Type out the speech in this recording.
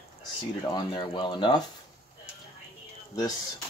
Seated on there well enough. This